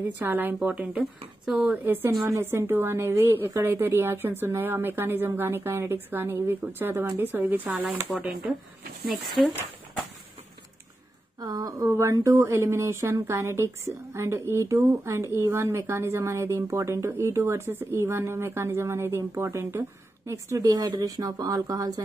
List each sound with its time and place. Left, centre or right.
0.0 s a woman's voice: right
1.4 s speech: centre
1.9 s a woman's voice: right
9.1 s speech: centre
11.3 s speech: right